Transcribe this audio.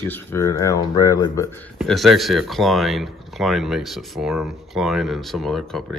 Used to be an Allen Bradley, but it's actually a Klein. Klein makes it for him. Klein and some other company.